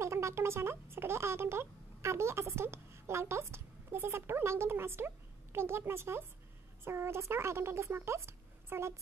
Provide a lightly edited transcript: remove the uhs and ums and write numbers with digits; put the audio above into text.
Welcome back to my channel. So today I attempted RBI Assistant live test. This is up to 19th March to 20th March, guys. So just now I attempted this mock test. So let's